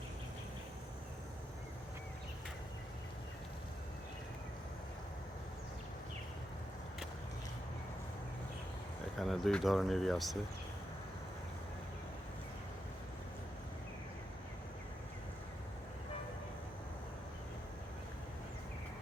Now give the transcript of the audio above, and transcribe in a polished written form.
এখানে দুই ধরনেরই আছে।